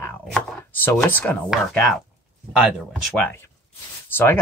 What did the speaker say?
So it's going to work out either which way. So I got